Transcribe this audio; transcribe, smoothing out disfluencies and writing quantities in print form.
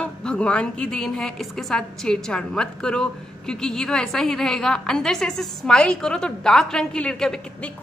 भगवान की देन है, इसके साथ छेड़छाड़ मत करो क्योंकि ये तो ऐसा ही रहेगा। अंदर से ऐसे स्माइल करो तो डार्क रंग की लड़कियां भी कितनी।